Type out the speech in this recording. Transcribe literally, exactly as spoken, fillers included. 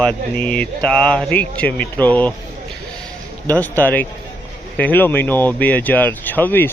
આજની તારીખ છે મિત્રો દસ તારીખ, પહેલો મહિનો, બે હજાર છવ્વીસ.